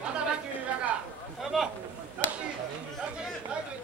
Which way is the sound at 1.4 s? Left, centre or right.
Centre.